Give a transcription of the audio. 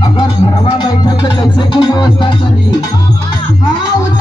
अगर घरवा बैठे तो कैसे कुल व्यवस्था चली? हाँ।